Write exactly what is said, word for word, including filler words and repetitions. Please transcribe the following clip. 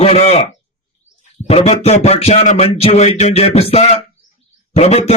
కూడా ప్రభుత్వ పక్షాన మంచి వైద్యం చేపిస్తా. ప్రభుత్వ.